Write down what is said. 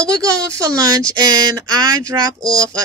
We're going for lunch, and I drop off an